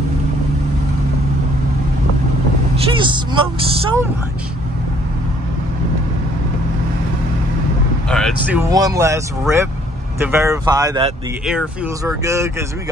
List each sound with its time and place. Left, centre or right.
2.7 s speech: centre
8.1 s speech: centre
11.4 s speech: centre